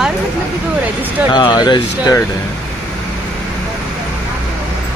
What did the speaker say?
मतलब कि तो रजिस्टर्ड। हाँ, रजिस्टर्ड है।